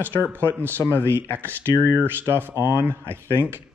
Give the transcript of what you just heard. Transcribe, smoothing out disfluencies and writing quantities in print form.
Start putting some of the exterior stuff on, I think.